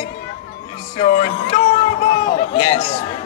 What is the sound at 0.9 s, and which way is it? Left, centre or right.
A man's voice, left.